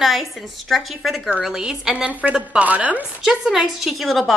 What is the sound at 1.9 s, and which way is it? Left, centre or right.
A woman's voice, right.